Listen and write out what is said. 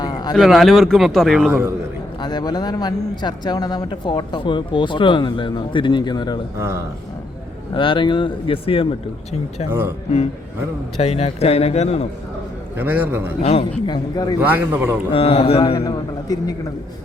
അല്ല, നാല് പേർക്ക് മൊത്തം അറിയുള്ളൂ. അതേപോലെ തന്നെ വൻ ചർച്ച ആവണതാ മറ്റേ ഫോട്ടോ. പോസ്റ്റർ വന്നില്ലായിരുന്നോ തിരിഞ്ഞിരിക്കുന്ന ഒരാള്? അതാരെങ്കിലും ഗസ് ചെയ്യാൻ പറ്റുമോ? അതോ? ചൈനക്കാരനാണോ? ചൈനക്കാരനാണോ? ആണോ? ഡ്രാഗന്റെ പടമുള്ള. ആ, അത് തന്നെ. തിരിഞ്ഞിക്കണത്.